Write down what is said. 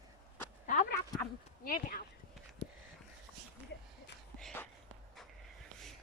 Dobra, tam, nie miał.